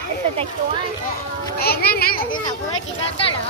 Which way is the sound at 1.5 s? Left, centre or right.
Left.